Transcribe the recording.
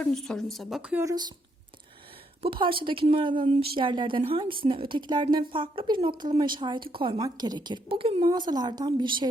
Dördüncü sorumuza bakıyoruz. Bu parçadaki numaralanmış yerlerden hangisine ötekilerden farklı bir noktalama işareti koymak gerekir? Bugün mağazalardan bir şey